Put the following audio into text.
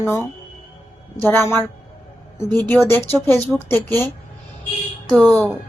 যারা আমার ভিডিও দেখছো ফেসবুক থেকে, তো।